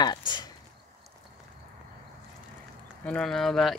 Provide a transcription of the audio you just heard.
I don't know about